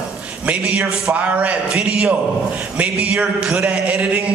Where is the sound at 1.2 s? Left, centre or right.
Right.